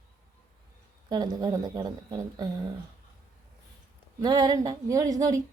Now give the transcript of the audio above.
കിടന്ന് കിടന്ന് കിടന്ന് കിടന്ന്. ആ, എന്നാ വരണ്ട, നീ അവിടെ ഇരുന്നോടി.